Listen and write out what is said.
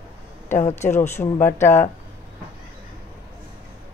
এটা হচ্ছে রসুন বাটা।